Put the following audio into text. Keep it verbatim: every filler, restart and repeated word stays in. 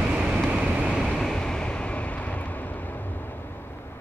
(no speech)